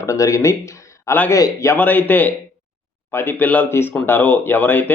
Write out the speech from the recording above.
చెప్పడం జరిగింది. అలాగే ఎవరైతే 10 పిల్లలు తీసుకుంటారో, ఎవరైతే